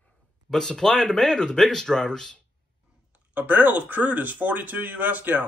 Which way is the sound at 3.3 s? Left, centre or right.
Right.